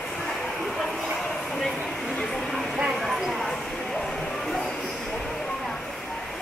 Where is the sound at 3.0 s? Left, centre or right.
Centre.